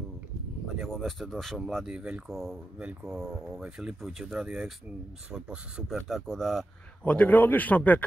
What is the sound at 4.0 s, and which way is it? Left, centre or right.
Speech, centre.